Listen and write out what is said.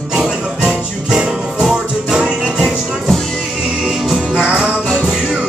Ain't life a bitch, you can't afford to die in a ditch. Not free. How about you?